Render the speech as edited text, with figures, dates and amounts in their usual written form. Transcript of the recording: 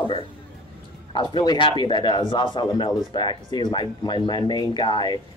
I was really happy that Zasalamel is back, because he is my main guy.